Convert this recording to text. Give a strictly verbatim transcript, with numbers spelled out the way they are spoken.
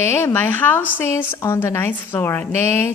My house is on the ninth floor. 내.